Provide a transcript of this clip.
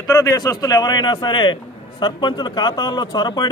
ఇతర దేశస్తులు ఎవరైనా సరే సర్పంచుల ఖాతాల్లో చొరపడి.